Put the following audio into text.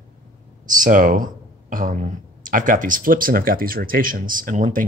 So I've got these flips and I've got these rotations. And one thing